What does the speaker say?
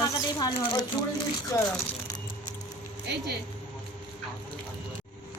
ভালো হবে। এই যে।